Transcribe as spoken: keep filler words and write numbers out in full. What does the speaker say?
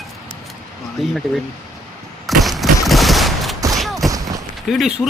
Teammate wait. டேய் டேய்.